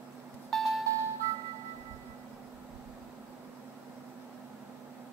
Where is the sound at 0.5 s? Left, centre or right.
Centre.